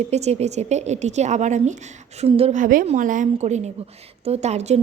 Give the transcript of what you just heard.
চেপে চেপে চেপে এটিকে আবার আমি সুন্দরভাবে মোলায়েম করে নেব। তো তার জন্য।